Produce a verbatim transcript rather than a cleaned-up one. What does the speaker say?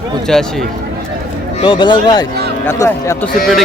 পঁচাশি। তো বেলাল ভাই, এত এত সিপ্রেটে।